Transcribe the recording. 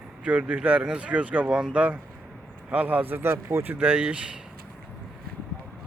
Gördükləriniz göz qabağında. Hal-hazırda Potidəyik.